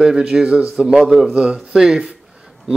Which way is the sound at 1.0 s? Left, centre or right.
Centre.